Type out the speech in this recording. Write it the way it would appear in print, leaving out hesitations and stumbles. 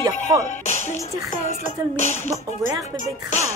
יכול להתייחס לתלמיד כמו אורח בביתך.